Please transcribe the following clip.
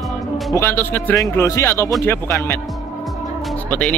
Bukan terus ngejreng glossy ataupun dia bukan matte. Seperti ini.